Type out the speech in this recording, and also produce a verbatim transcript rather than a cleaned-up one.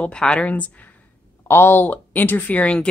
Patterns all interfering.